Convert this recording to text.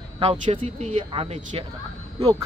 နောက် Chelsea ရဲ့အားနည်းချက်ကသူ့